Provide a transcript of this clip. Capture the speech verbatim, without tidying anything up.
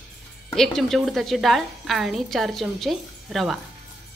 एक चमचे उडदाची डाळ आणि चार चमचे रवा.